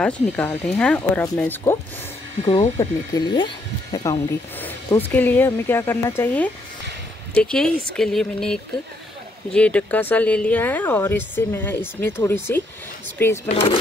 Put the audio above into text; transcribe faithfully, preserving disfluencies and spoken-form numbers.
आज निकाल रहे हैं और अब मैं इसको ग्रो करने के लिए लगाऊंगी। तो उसके लिए हमें क्या करना चाहिए, देखिए इसके लिए मैंने एक ये डक्का सा ले लिया है और इससे मैं इसमें थोड़ी सी स्पेस बना।